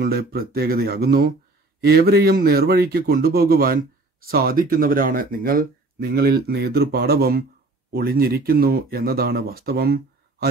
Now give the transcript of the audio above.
പ്രത്യേകതയാകുന്നു. ഏവരെയും നേർവഴിക്ക് കൊണ്ടുപോകുവാൻ സാധിക്കുന്നവരാണ് നിങ്ങൾ. നിങ്ങളിൽ നേതൃപാടവം ഒളിഞ്ഞിരിക്കുന്നു എന്നതാണ് വാസ്തവം.